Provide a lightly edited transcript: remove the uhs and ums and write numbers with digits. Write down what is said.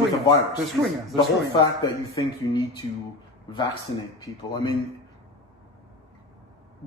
With a virus. They're screwing us. The whole fact that you think you need to vaccinate people. I mean,